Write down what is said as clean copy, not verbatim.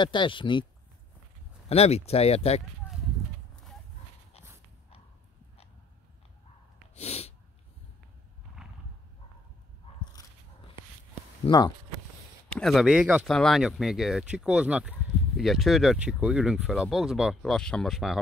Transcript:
Esni. Ne vicceljetek. Na, ez a vége, aztán a lányok még csikóznak, ugye csődörcsikó, ülünk föl a boxba, lassan most már.